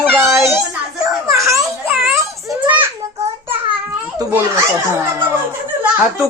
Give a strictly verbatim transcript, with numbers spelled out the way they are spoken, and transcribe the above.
You guys. तू बोलू नको. हा, तू.